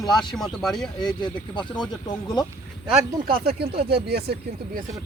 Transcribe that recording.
Last সীমান্ত বাড়ি। এই যে দেখতে পাচ্ছেন ওই যে টংগুলো একদম কাছে কিন্তু এই যে বিএসএফ, কিন্তু বিএসএফ এর।